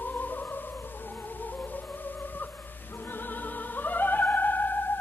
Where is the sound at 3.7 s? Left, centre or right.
Left.